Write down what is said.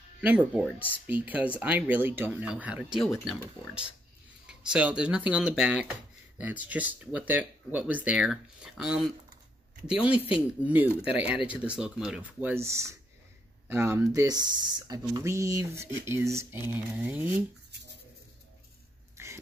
Number boards, because I really don't know how to deal with number boards. So there's nothing on the back. It's just what was there. The only thing new that I added to this locomotive was this, I believe it is a